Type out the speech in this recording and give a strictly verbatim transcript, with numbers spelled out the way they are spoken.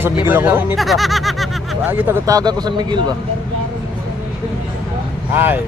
San Miguel ako. Ay, taga-taga ko San Miguel ba? Ay.